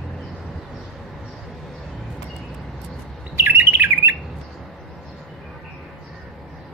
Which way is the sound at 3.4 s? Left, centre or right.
Right.